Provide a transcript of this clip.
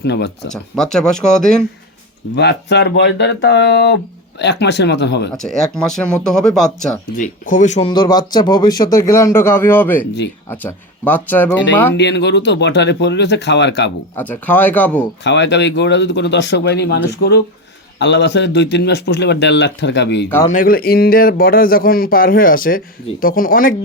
না বাচ্চা। আচ্ছা, বাচ্চা বয়স কতদিন? বাচ্চার বয়স ধরে তো 1 মাসের মতন হবে। আচ্ছা, 1 মাসের মতো হবে বাচ্চা। জি। খুবই সুন্দর বাচ্চা, ভবিষ্যতের গ্ল্যান্ডো গাভী হবে। জি। আচ্ছা, বাচ্চা এবং মা এটা ইন্ডিয়ান গরু তো, বটারে পড়ে রয়েছে, খাওয়ার কাবু। আচ্ছা, খাওয়াই কাবু। খাওয়াই কাবু। এই গরুটা যদি কোনো দর্শক বাহিনী মানুষ করুক, আল্লাহ বাসারে 2-3 মাস পুষলে এবার 1.5 লাখ টাকার কাবি হয়ে যাবে। কারণ এগুলো ইন্ডিয়ার বর্ডার যখন পার হয়ে আসে জি। তখন অনেক।